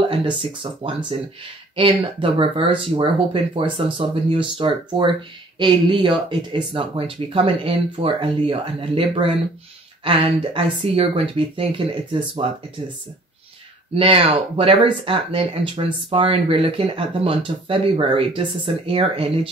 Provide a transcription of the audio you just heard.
And the Six of Wands in the reverse. You were hoping for some sort of a new start for a Leo. It is not going to be coming in for a Leo and a Libran. And I see you're going to be thinking it is what it is. Now, whatever is happening and transpiring, we're looking at the month of February. This is an air energy.